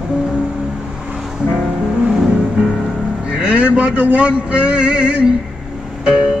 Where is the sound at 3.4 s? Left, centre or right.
Right.